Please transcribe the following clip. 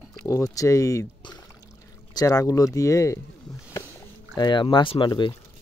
ও হচ্ছে এই চেরাগুলো দিয়ে মাছ মারবে।